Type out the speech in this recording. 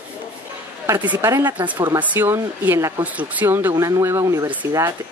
Participar en la transformación y en la construcción de una nueva universidad.